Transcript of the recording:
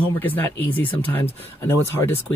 Homework is not easy sometimes. I know it's hard to squeeze.